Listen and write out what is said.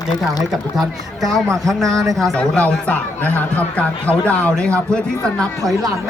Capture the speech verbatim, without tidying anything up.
นะคะให้กับทุกท่านก้าวมาข้างหน้านะคะเดี๋ยวเราจะนะคะทำการเขาน์ดาวน์นะคะเพื่อที่จะนับถอยหลัง